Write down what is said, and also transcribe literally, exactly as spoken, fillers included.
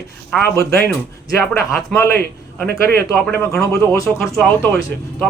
આ બધાયનું જે આપણે હાથમાં લઈ અને કરીએ તો આપણે એમાં ઘણો બધો ઓછો ખર્ચો આવતો હોય છે. તો.